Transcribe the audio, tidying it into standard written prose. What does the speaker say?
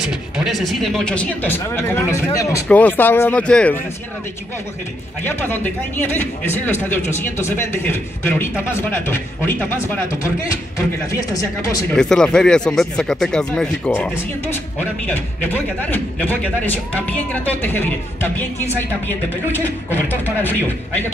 Por ese sí de 800, a como los vendemos. ¿Cómo está? Buenas noches. Para la sierra de Chihuahua, jefe. Allá para donde cae nieve, el cielo está de 800 se vende, jefe. Pero ahorita más barato, ahorita más barato. ¿Por qué? Porque la fiesta se acabó, señor. Esta es la feria de Sombrerete, Zacatecas, México. 700, ahora mira, le voy a dar eso. También grandote, jefe. También 15 y también de peluche, cobertor para el frío. Ahí le